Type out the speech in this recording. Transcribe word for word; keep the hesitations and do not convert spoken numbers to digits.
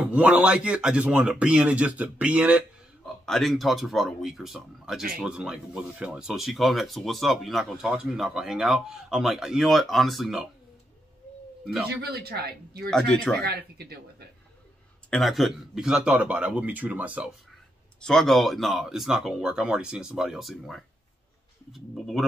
Want to like it. I just wanted to be in it just to be in it. I didn't talk to her for about a week or something. I just Okay. wasn't like, wasn't feeling it. So she called me back. So what's up? You're not gonna talk to me? You're not gonna hang out? I'm like, you know what? Honestly, no. No. Because you really tried. You were trying to I did try. figure out if you could deal with it. And I couldn't because I thought about it. I wouldn't be true to myself. So I go, no, nah, it's not gonna work. I'm already seeing somebody else anyway. What